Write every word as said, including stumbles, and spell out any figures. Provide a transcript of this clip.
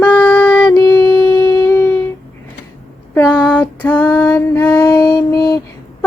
ณี ประทานให้มี